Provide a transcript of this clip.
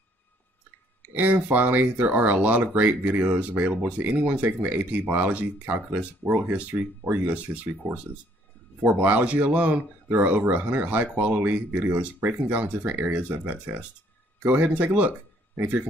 And finally, there are a lot of great videos available to anyone taking the AP Biology, Calculus, World History, or U.S. History courses. For biology alone, there are over 100 high-quality videos breaking down different areas of that test. Go ahead and take a look. And if you're